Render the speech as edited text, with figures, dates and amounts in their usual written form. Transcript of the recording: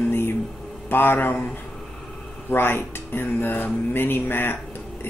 In the bottom right in the mini map.